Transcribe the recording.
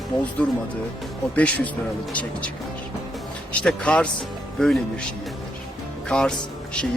Bozdurmadığı o 500 liralık çek çıkar. İşte Kars böyle bir şehirdir. Kars şehir.